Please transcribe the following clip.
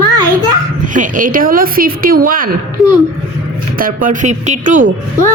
হ্যাঁ, এইটা হলো 51, তারপর 52।